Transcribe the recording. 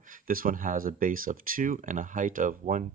This one has a base of 2 and a height of 1.